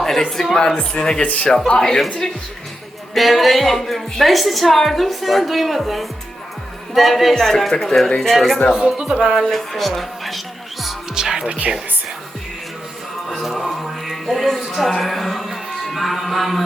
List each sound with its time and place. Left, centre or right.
0.0 s speech: centre
0.8 s speech: centre
3.2 s a woman's voice: centre
8.7 s speech: centre
9.4 s a woman's voice: centre
11.1 s music: centre
13.2 s music: centre